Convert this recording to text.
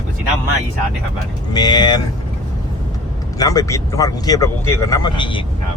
กูสินำมาอีสานนี่ครับบัดนี้ แมน น้ำไปปิดฮอดกรุงเทพแล้วกรุงเทพกับน้ำมาพีอีก ครับ